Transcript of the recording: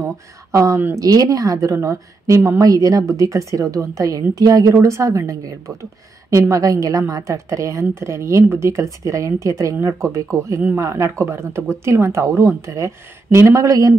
ಏನೇ ಆದ್ರೂ ನಿಮ್ಮಮ್ಮ ಇದೇನಾ ಬುದ್ಧಿ ಕಲಿಸಿರೋದು ಅಂತ ಹೆಂಡ್ತಿಯಾಗಿರೋಳು ಸಹ ಗಂಡಂಗೆ ಹೇಳ್ಬೋದು. ನಿನ್ನ ಮಗ ಹಿಂಗೆಲ್ಲ ಮಾತಾಡ್ತಾರೆ ಅಂತಾರೆ, ಏನು ಬುದ್ಧಿ ಕಲಿಸಿದ್ದೀರಾ, ಹೆಂಡ್ತಿ ಹತ್ರ ಹೆಂಗೆ ನಡ್ಕೋಬೇಕು ಹೆಂಗೆ ನಡ್ಕೋಬಾರ್ದು ಅಂತ ಗೊತ್ತಿಲ್ವ ಅಂತ ಅವರು ಅಂತಾರೆ. ನಿನ್ನ ಮಗಳಿಗೆ ಏನು